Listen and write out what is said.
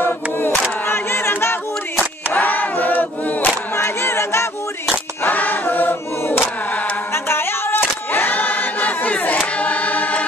Majira ngakuri. Majira ngakuri. Nanga yawa.